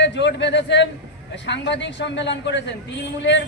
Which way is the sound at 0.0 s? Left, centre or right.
Left.